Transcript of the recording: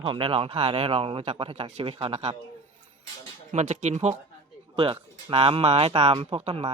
ผมได้ลองถ่ายได้ลองรู้จักวัฏจักรชีวิตเขานะครับ มันจะกินพวกเปลือกน้ำไม้ตามพวกต้นไม้